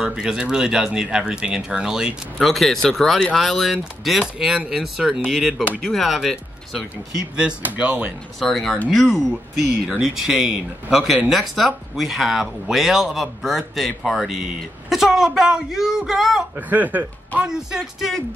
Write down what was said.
Because it really does need everything internally. Okay, so Karate Island, disc and insert needed, but we do have it, so we can keep this going, starting our new feed, our new chain. Okay, next up, we have Whale of a Birthday Party. It's all about you, girl, on your 16th.